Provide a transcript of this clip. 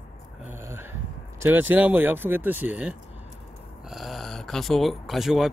제가 지난번 약속했듯이 가시고화.